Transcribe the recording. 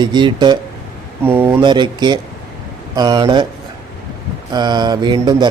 വൈകിട്ട് 3:30-ക്ക് ആണ് വീണ്ടും.